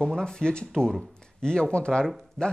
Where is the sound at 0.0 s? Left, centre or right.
Centre.